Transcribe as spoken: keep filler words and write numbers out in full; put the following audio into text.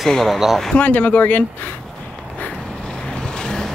Say that out loud. Come on, Demogorgon.